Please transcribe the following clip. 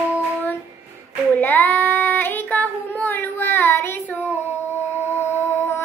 Ulaika humul warithun.